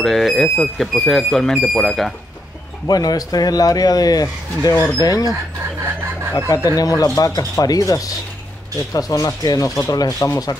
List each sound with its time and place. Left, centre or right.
0.0 s speech: centre
2.9 s speech: left
6.3 s speech: left